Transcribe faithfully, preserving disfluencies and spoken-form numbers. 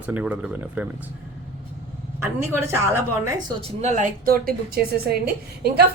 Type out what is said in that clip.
అన్ని కూడా అదిరిపోయినాయి ఫ్రేమింగ్స్. అన్ని కూడా చాలా బాగున్నాయి. సో చిన్న లైక్ తోటి బుక్ చేసేసేయండి ఇంకా.